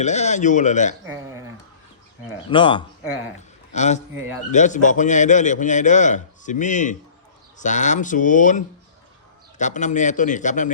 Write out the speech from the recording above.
แหละอยู่เลยแหละ เออ เออ เนาะ เออ อ่ะ เดี๋ยวสิบอกพ่อใหญ่เด้อ เรียกพ่อใหญ่เด้อ สิมี 30 กลับนำแน่ตัวนี้ กลับนำแน